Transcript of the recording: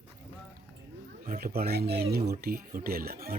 മേട്ടുപ്പാളയം കഴിഞ്ഞ് ഊട്ടിയല്ല.